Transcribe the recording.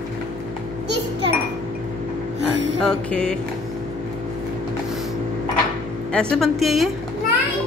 Okay, ऐसे बनती है ये? नहीं।